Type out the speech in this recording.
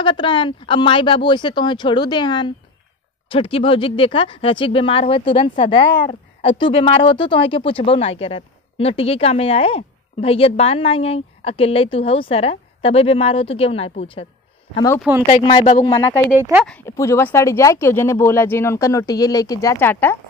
लागत रहन। अब माई बाबू ऐसे तोहे छोड़ू देहन। छोटकी भौजी के देखा, रचिक बीमार होए तुरंत सदर, और तू बीमार होतू तोहे के पूछबो नाई करत। नोटिये कामे आए, भैया त बान नाई आई, अकेले तू हऊ सरा, तबे बीमार हो तू केहू नाई पूछत। हमहू फोन कइके माई बाबू के मना कइ देइत है, पुजवा सड़ जाए, केहू जने बोला जिन, उनका नोटिये लेके जा चाटा।